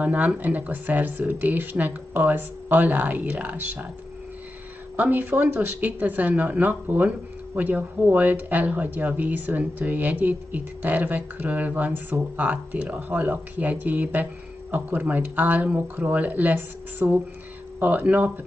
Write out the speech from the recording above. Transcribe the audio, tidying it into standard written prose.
Ennek a szerződésnek az aláírását. Ami fontos itt ezen a napon, hogy a hold elhagyja a vízöntő jegyét, itt tervekről van szó, áttér a halak jegyébe, akkor majd álmokról lesz szó. A nap